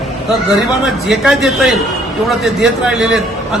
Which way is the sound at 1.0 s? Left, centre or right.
Centre.